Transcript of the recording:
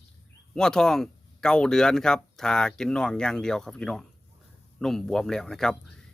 งัวทอง9 เดือนครับถ้ากินน่องอย่างเดียวครับพี่น้อง นุ่มบวมแล้วนะครับ